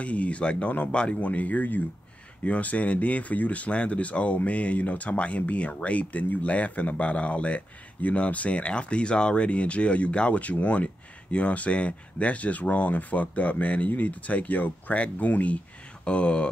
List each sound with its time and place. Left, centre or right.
0.0 s speech: left